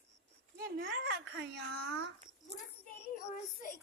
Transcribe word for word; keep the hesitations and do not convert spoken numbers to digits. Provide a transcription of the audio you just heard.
Ya ne alaka ya? Burası derin, orası.